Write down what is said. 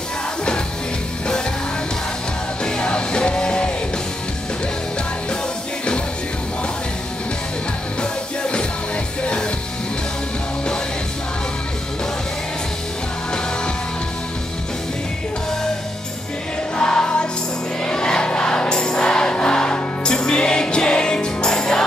I'm happy, but I'm not gonna be okay. Everybody always gave you what you wanted. You never had to work, it was always there. You don't know what it's like, what it's like to be hurt, to be lost, to be left out in the dark, to be kicked.